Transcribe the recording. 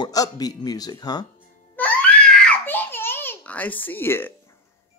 More upbeat music, huh? I see it.